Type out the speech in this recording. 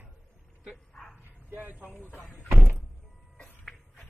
对，贴在窗户上面。